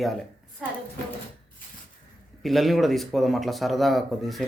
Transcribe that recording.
సరే. పిల్లల్ని కూడా తీసుకుపోదాం అట్లా సరదాగా కొద్దిసేపు.